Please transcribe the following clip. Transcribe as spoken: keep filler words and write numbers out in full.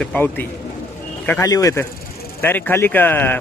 पावती का खाली होत डायरेक्ट खाली का?